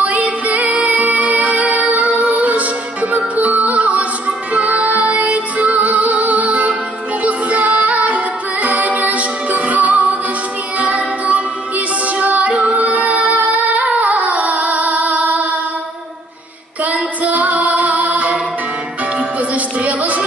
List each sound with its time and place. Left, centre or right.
0.0 s music: right
12.2 s female singing: right
16.8 s female singing: right
19.1 s music: right